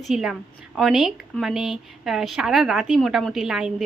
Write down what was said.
ছিলাম অনেক, মানে সারা রাতই মোটামুটি লাইন।